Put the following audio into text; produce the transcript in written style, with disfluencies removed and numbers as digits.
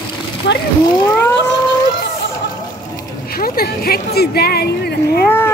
What? How the heck did that even happen?